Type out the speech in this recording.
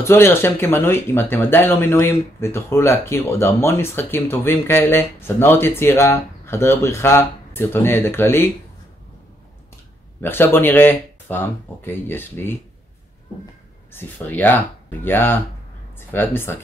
רצו להירשם כמנוי אם אתם עדיין לא מנויים, ותוכלו להכיר עוד המון משחקים טובים כאלה, סדנאות יצירה, חדרי בריחה, סרטוני ידע כללי. ועכשיו בואו נראה, פעם, אוקיי, יש לי ספריית משחקים.